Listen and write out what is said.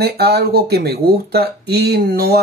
Algo que me gusta y no